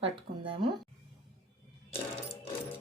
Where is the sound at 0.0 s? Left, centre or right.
Centre.